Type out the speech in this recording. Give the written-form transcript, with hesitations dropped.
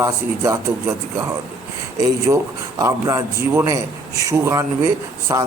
রাশির জাতক জাতিকা হন। এই যোগ আপনার জীবনে সুখ আনবে।